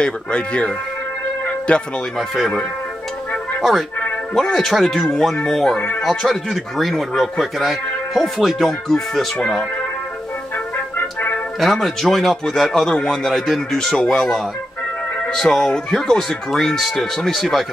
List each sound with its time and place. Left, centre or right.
0.0 s speech: centre
2.1 s speech: centre
4.3 s speech: centre
5.8 s speech: left
6.0 s speech: centre
11.0 s music: left
11.6 s speech: centre